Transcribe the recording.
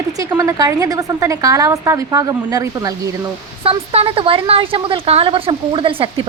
ലഭിച്ചേക്കുമെന്ന് കഴിഞ്ഞ ദിവസം തന്നെ കാലാവസ്ഥാ വിഭാഗം മുന്നറിയിപ്പ് നൽകിയിരുന്നു. സംസ്ഥാനത്ത് വരുന്ന ആഴ്ച മുതൽ കാലവർഷം കൂടുതൽ ശക്തി.